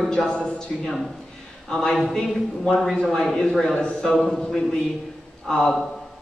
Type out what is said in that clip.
Justice to him. I think one reason why Israel is so completely